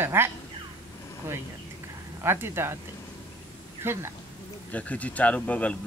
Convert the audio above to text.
है कोई अथी तऽ अतै फिर ना। देखै छी चारू बगल।